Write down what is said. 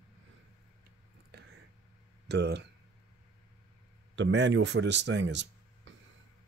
The manual for this thing is